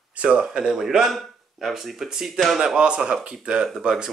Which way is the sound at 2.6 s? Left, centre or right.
Centre.